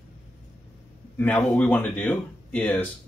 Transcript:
Now what we want to do is